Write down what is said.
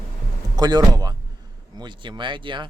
Кольорова мультимедіа.